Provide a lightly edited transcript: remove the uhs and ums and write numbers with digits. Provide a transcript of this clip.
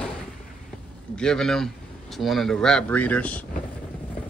Giving them to one of the rat breeders.